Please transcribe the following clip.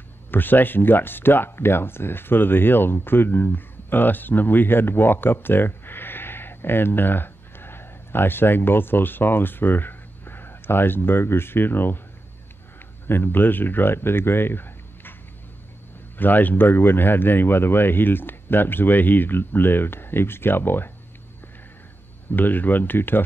Procession got stuck down at the foot of the hill, including us, and we had to walk up there. And I sang both those songs for Eisenberger's funeral in a blizzard right by the grave. But Eisenberger wouldn't have had it any other way. That was the way he lived. He was a cowboy. Blizzard wasn't too tough.